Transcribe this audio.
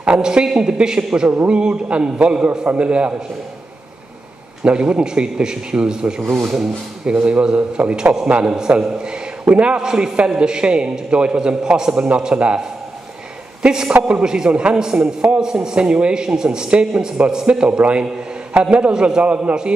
And treating the bishop with a rude and vulgar familiarity. Now, you wouldn't treat Bishop Hughes with rude, and because he was a fairly tough man himself. We naturally felt ashamed, though it was impossible not to laugh. This, coupled with his unhandsome and false insinuations and statements about Smith O'Brien, have made us resolve not